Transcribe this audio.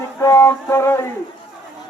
Kong Torei.